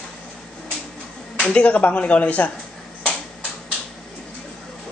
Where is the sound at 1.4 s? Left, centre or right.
Left.